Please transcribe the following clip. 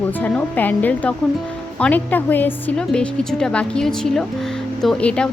গোছানো। প্যান্ডেল তখন অনেকটা হয়ে এসেছিলো, বেশ কিছুটা বাকিও ছিল। তো এটাও।